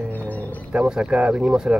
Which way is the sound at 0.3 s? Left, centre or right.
Left.